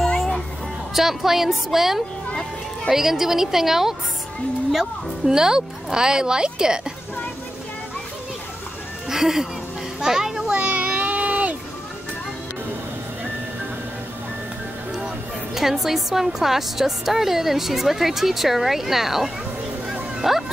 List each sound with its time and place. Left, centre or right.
0.9 s speech: centre
9.1 s speech: centre
9.9 s children playing: centre
10.5 s a child's voice: right
10.8 s a sound: right
15.5 s a woman's voice: centre
19.9 s music: centre